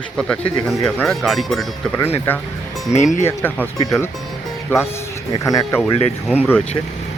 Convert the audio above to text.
পথ আছে যেখান দিয়ে আপনারা গাড়ি করে ঢুকতে পারেন। এটা মেনলি একটা হসপিটাল, প্লাস এখানে একটা old age home রয়েছে।